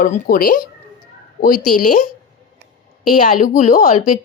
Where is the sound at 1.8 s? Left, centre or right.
Left.